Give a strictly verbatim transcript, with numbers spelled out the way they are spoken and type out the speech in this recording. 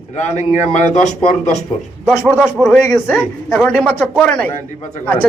Running মানে দশ পর দশ পর। দশ পর দশ পর হয়ে গেছে, এখন ডিম বাচ্চা করে নাই। না, ডিম বাচ্চা করে। আচ্ছা।